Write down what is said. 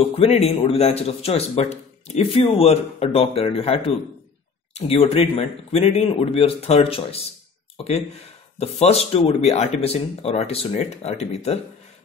Quinidine would be the answer of choice. But if you were a doctor and you had to give a treatment, quinidine would be your third choice. Okay, the first two would be artemisinin or artesunate, artemether.